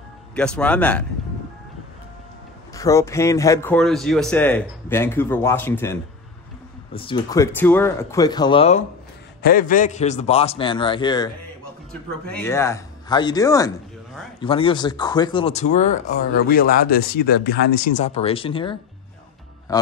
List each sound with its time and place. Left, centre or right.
0.4 s speech: centre
2.7 s speech: centre
12.3 s speech: centre
19.7 s music: centre